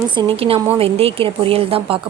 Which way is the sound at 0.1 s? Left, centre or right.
Centre.